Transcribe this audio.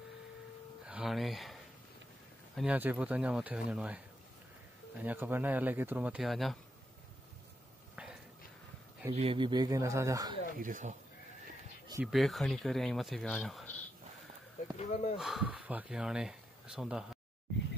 هاڻي اڃا چئبو ته اڃا مٿي وڃڻو آهي، اڃا خبر ناهي الائي ڪيترو مٿي آهي اڃا. هيوي هيوي بيگ آهن اسان جا. هي ڏسو، هي بيگ کڻي ڪري ۽ مٿي پيا وڃون. باقي هاڻي ڏسون ٿا.